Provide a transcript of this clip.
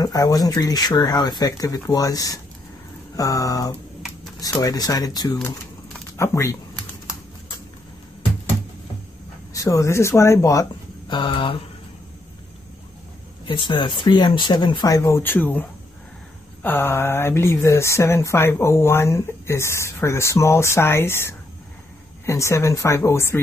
I wasn't really sure how effective it was, so I decided to upgrade. So this is what I bought. It's the 3M 7502. I believe the 7501 is for the small size and 7503